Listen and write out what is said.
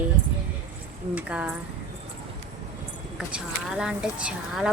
ఇంకా ఇంకా చాలా అంటే చాలా.